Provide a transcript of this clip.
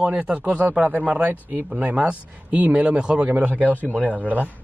Estas cosas para hacer más raids y pues no hay más. Y Melo mejor porque Melo se ha quedado sin monedas, ¿verdad?